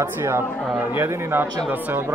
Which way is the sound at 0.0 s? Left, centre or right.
Right.